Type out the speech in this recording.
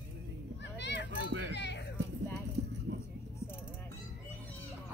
Other batting.